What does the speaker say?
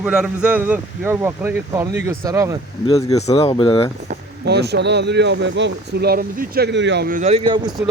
Abilerimize dedik Diyarbakır'ın ilk karnını gösterelim. Biraz göster abilere. Maşallah Nuri abi, bak sularımızı çek Nuri abi. Özellikle bu sular.